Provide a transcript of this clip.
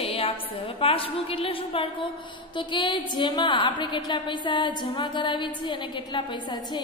એ આપશે. હવે પાસબુક એટલે શું બાળકો? તો કે જેમાં આપણે કેટલા પૈસા જમા કરાવી છે અને કેટલા પૈસા છે.